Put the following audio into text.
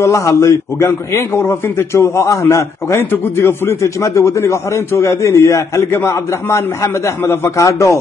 La hadlay hoggaan ku-xigeenka warfaafinta Jowxo ahna xoghaynta guddiga fulinta Jabhadda Wadaniga Xoreynta Ogaadeeniya, halgamaa Cabdiraxmaan Maxamed Axmed Afakaadho.